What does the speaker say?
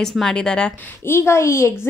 ಮಾಡಿದ್ದಾರೆ. ಈಗ ಈ.